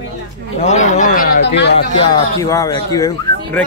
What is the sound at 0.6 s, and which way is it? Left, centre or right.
A man's voice, centre.